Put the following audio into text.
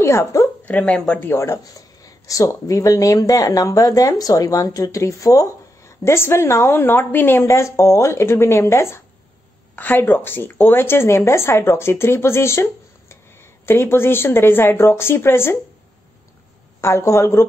You have to remember the order. So we will name them, number them. Sorry, 1, 2, 3, 4. This will now not be named as ol. It will be named as hydroxy. OH is named as hydroxy. 3 position. 3 position, there is hydroxy present. Alcohol group.